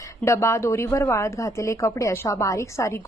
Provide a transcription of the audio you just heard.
डबा, दोरीवर वाळत घातलेले कपडे अशा बारीक सारीक.